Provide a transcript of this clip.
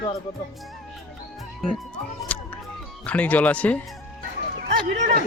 খানিক জল আছে।